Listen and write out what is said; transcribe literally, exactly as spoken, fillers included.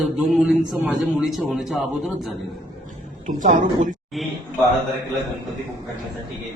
दोन मुलींचं माझ्या मुलीच्या होण्याच्या अगोदरच झालेलं आहे. तुमचा आरोप पोलीस मी बारा तारखेला गणपती बुक करण्यासाठी गेलो.